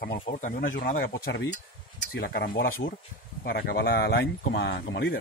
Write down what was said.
Molt fort. També una jornada que pot servir, si la carambola surt, per acabar l'any com a líder.